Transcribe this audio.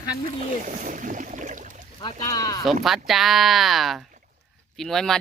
คันพอดี อาจ้า สมพัดจ้า พี่หน่วยมา